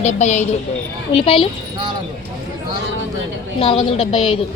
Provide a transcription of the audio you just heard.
75. ఉల్లిపాయలు 475.